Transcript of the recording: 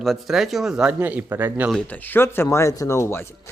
23-го задня і передня лита. Що це мається на увазі?